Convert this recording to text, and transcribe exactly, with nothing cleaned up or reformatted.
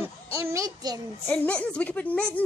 And mittens. And mittens. We could put mittens.